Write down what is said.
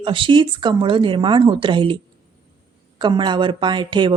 अशीच कमळं निर्माण होत राहिली. कमळावर पाय ठेव.